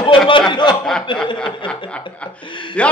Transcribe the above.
Omalira obudde.